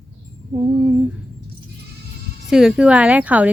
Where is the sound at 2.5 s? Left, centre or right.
Centre.